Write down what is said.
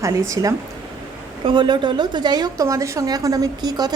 খালি ছিলাম। তো হলো টলো। তো যাই হোক, তোমাদের সঙ্গে এখন আমি কী কথা